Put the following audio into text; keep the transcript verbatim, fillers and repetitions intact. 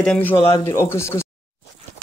Demiş olabilir. O kız kız.